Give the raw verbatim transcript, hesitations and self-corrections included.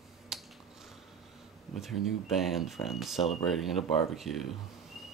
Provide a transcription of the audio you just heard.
With her new band friends celebrating at a barbecue.